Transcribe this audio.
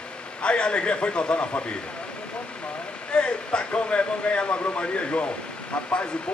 Aí a alegria foi total na família. Eita, como é bom ganhar no Agromania, João. Rapaz, o bom.